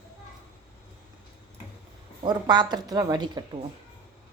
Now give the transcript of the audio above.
ஒரு பாத்திரத்தில் வடிகட்டுவோம்.